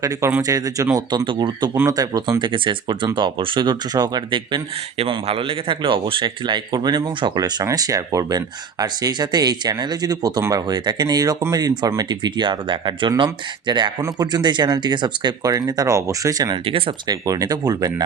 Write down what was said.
সরকারি কর্মচারীদের জন্য অত্যন্ত গুরুত্বপূর্ণ, তাই প্রথম থেকে শেষ পর্যন্ত অবশ্যই ধৈর্য সহকারে দেখবেন এবং ভালো লেগে থাকলে অবশ্যই একটি লাইক করবেন এবং সকলের সঙ্গে শেয়ার করবেন। আর সেই সাথে এই চ্যানেলে যদি প্রথমবার হয়ে থাকেন, এই রকমের ইনফরমেটিভ ভিডিও আরও দেখার জন্য যারা এখনও পর্যন্ত এই চ্যানেলটিকে সাবস্ক্রাইব করেননি, তারা অবশ্যই চ্যানেলটিকে সাবস্ক্রাইব করে নিতে ভুলবেন না।